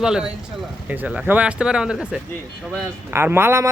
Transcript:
বলেন? ইনশাল্লাহ। ইনশাল্লাহ সবাই আসতে পারে আমাদের কাছে। জি, সবাই আসবে। আর মালামাল।